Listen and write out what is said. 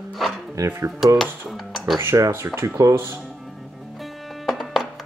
And if your post or shafts are too close,